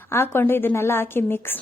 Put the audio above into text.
ಹಾಕೊಂಡು ಇದನ್ನೆಲ್ಲ ಹಾಕಿ ಮಿಕ್ಸ್.